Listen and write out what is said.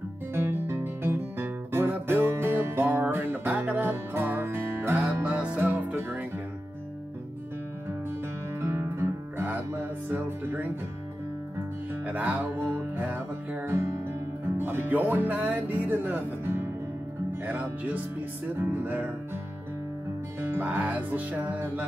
When I build me a bar in the back of that car, drive myself to drinking, drive myself to drinking, and I won't have a care. I'll be going 90 to nothing, and I'll just be sitting there. My eyes will shine like